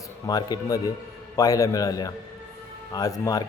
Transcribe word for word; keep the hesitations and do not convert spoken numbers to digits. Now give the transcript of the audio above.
मार्केटमध्ये पाहायला मिळाल्या. आज मार्केट.